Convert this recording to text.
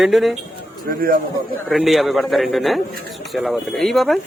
రెండునే 250 పడతాయి రెండునే. చాలా అవుతుంది. ఈ బాబాయ్?